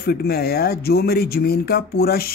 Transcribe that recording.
Feet में आया है, जो मेरी ज़मीन का पूरा।